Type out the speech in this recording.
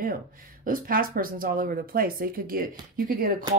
This past person's all over the place. You could get a call.